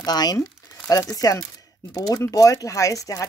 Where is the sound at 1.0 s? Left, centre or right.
Left.